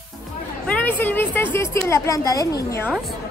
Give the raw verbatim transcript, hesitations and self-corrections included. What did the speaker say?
Bueno, mis silvistas, yo estoy en la planta de niños.